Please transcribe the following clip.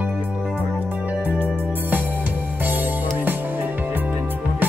Nie pozwolił. Powiem ci, że ten człowiek.